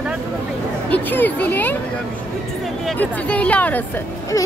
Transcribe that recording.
200 ile 350'ye kadar. 350 arası. Evet.